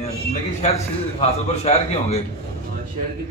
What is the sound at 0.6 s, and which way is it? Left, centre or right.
A man's voice, left.